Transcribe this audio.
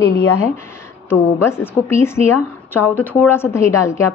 ले लिया है, तो बस इसको पीस लिया। चाहो तो थोड़ा सा दही डाल के आप।